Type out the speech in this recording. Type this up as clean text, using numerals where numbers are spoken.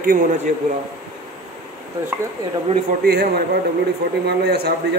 Vacuum होना चाहिए पूरा। तो इसके ये WD-40 है हमारे पास, WD-40 मान लो या साफ डीजल।